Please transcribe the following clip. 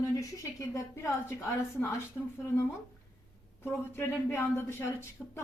Önce şu şekilde birazcık arasını açtım fırınımın. Profiterolün bir anda dışarı çıkıp da